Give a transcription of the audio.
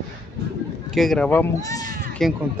¿Qué grabamos? ¿Qué encontramos?